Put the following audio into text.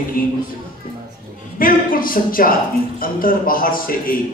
बिल्कुल सच्चा आदमी, अंदर बाहर से एक।